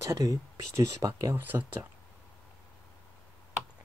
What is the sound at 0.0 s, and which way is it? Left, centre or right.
Speech, right.